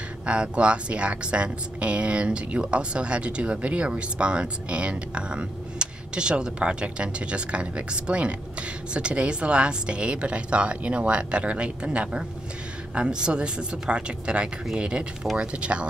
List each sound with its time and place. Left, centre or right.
0.3 s speech: centre